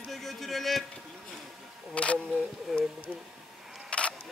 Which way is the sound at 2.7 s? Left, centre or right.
Centre.